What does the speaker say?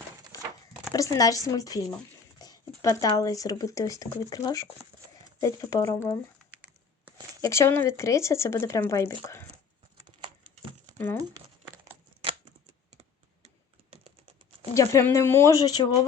Персонаж з мультфільму. Питали зробити ось таку відкривашку. Давайте попробуємо. Якщо воно відкриється, це буде прям вайбік. Ну. Я прям не можу, чого.